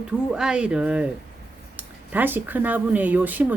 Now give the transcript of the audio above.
두 아이를 다시 큰 화분에 요 심어.